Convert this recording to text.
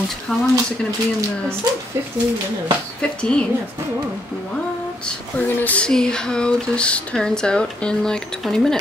How long is it going to be in the... It's like 15 minutes. 15? Yeah, it's not long. What? We're going to see how this turns out in like 20 minutes.